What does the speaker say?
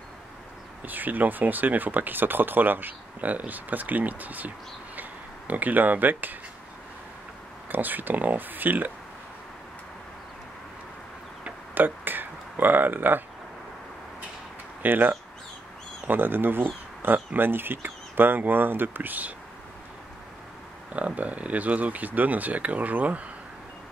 Il suffit de l'enfoncer, mais il faut pas qu'il soit trop trop large. Là, c'est presque limite ici. Donc il a un bec. Ensuite on enfile. Toc, voilà. Et là, on a de nouveau un magnifique pingouin de plus. Ah bah, et les oiseaux qui se donnent aussi à cœur joie.